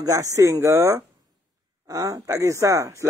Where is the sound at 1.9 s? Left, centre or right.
Right.